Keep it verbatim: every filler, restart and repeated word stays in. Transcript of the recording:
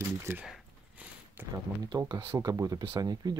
Усилитель. Такая вот магнитолка. Ссылка будет в описании к видео.